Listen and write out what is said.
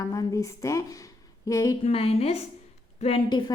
Common తీస్తే 8 minus 25.